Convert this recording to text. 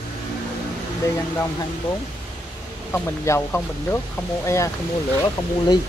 Lê Văn Đông 24. Không bình dầu, không bình nước, không ô e, không mua lửa, không mua ly.